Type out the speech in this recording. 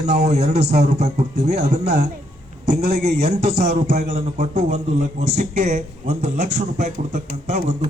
ನಾವು 2,000 ರೂಪಾಯಿ ಕೊಡ್ತೀವಿ. ಅದನ್ನ ತಿಂಗಳಿಗೆ 8,000 ರೂಪಾಯಿಗಳನ್ನು ಕೊಟ್ಟು ವರ್ಷಕ್ಕೆ 1 ಲಕ್ಷ ರೂಪಾಯಿ ಕೊಡ್ತಕ್ಕಂಥ ಒಂದು.